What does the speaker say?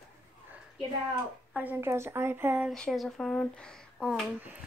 Get out. Alexandra has an iPad. She has a phone.